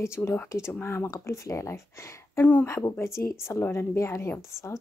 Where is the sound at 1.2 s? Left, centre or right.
Left.